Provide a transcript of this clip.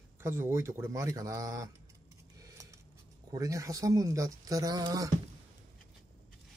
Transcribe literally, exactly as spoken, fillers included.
数多いとこれもありかな。これに挟むんだったら、